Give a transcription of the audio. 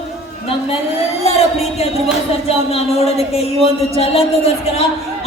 ನಮ್ಮೆಲ್ಲರ ಪ್ರೀತಿಯ ಧ್ರುವ ಸರ್ಜಾ ಅವ್ರನ್ನ ನೋಡೋದಕ್ಕೆ, ಈ ಒಂದು ಝಲಕ್ಕೋಸ್ಕರ.